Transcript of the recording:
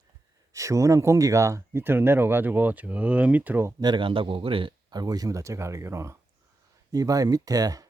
시원한 공기가 밑으로 내려가지고 저 밑으로 내려간다고 그래 알고 있습니다. 제가 알기로는. 이 바위 밑에.